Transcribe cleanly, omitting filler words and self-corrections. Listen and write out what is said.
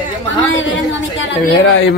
Mamá, de veras no me queda la De veras,